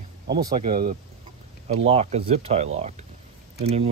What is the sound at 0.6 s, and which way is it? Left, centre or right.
Speech, right.